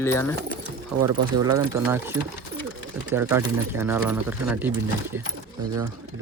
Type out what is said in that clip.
લઈએ આને. સવારે પાસે એવું લાગે ને તો નાખશું. અત્યારે કાઢી નાખીએ અને હાલો, નકર છે ને ટીબી નાખીએ. તો જો.